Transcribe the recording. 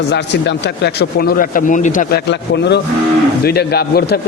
জার্সির দাম থাকবে 115, একটা মন্ডি থাকবে 1,15,000, দুইটা গাব গরু থাকবে।